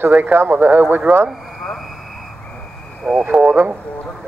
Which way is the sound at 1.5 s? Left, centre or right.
Centre.